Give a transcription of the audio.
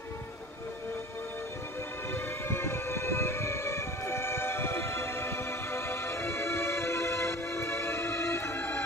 (no speech)